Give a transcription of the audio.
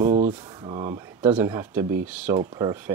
Smooth. It doesn't have to be so perfect.